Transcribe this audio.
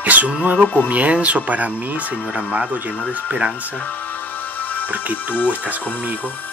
Es un nuevo comienzo para mí, Señor amado, lleno de esperanza, porque tú estás conmigo.